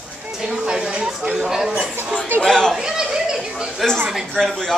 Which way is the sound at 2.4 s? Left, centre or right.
Centre.